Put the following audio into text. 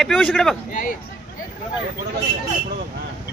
पियुष, इकडे बघ.